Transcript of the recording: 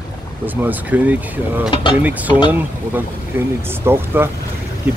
Dass man als König, Königssohn oder Königstochter.